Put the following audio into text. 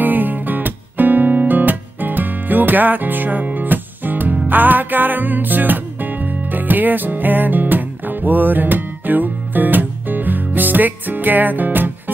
You got troubles, I got 'em too. There isn't anything I wouldn't do for you. We stick together.